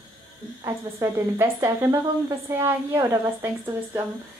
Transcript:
Also was wäre deine beste Erinnerung bisher hier oder was denkst du, wirst du am